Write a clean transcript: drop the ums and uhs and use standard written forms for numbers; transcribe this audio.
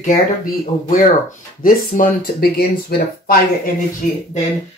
Gotta be aware. This month begins with a fire energy. Then